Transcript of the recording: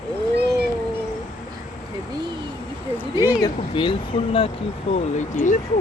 ও heavy heavy রে। এই দেখো বেল ফুল না কি ফুল, এই যে।